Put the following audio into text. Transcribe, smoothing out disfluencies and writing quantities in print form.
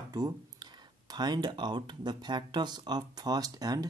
To find out the factors of first and